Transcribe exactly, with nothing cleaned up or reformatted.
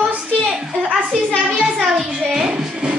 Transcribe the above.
Ste asi zaviazali, že?